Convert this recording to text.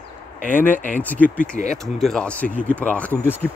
eine einzige Begleithunderasse hier gebracht. Und es gibt